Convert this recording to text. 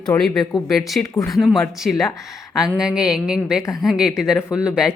ತೊಳಿಬೇಕು. ಬೆಡ್ಶೀಟ್ ಕೂಡ ಮರ್ಚಿಲ್ಲ, ಹಂಗಂಗೆ ಹೆಂಗೆ ಬೇಕು ಹಂಗಂಗೆ ಇಟ್ಟಿದ್ದಾರೆ ಫುಲ್ಲು.